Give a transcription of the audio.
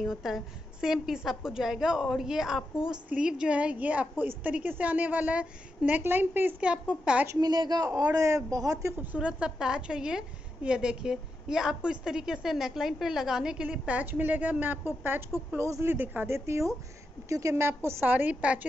होता है, same piece आपको जाएगा। और ये आपको स्लीव जो है ये आपको इस तरीके से आने वाला है। नेकलाइन पे इसके आपको पैच मिलेगा और बहुत ही खूबसूरत सा पैच है ये। ये देखिए, ये आपको इस तरीके से नेकलाइन पे लगाने के लिए पैच मिलेगा। मैं आपको पैच को क्लोजली दिखा देती हूँ क्योंकि मैं आपको सारे पैचेस।